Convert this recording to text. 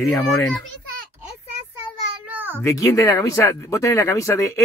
Diría Moreno. ¿De quién tenés la camisa? Vos tenés la camisa de